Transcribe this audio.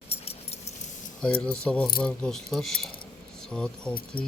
Hayırlı sabahlar dostlar. Saat 6'yı.